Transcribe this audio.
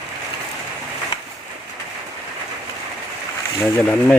เราจะดันไม่